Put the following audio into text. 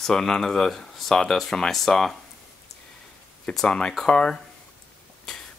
So none of the sawdust from my saw gets on my car.